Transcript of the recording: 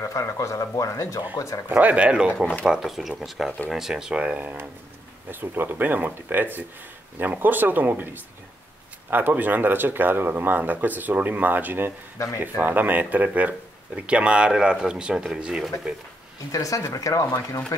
Fare la cosa alla buona nel gioco, c'era Però è bello come è fatto questo gioco in scatola, nel senso è strutturato bene, ha molti pezzi. Vediamo, corse automobilistiche. Ah, poi bisogna andare a cercare la domanda, questa è solo l'immagine che fa da mettere per richiamare la trasmissione televisiva, ripeto. Interessante perché eravamo anche in un